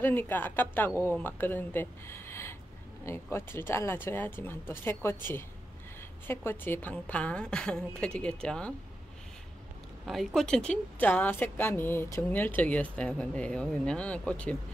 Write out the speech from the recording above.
그러니까 아깝다고 막 그러는데 꽃을 잘라줘야지만 또 새꽃이 팡팡 터지겠죠. 아, 이 꽃은 진짜 색감이 정열적이었어요. 근데 여기는 꽃이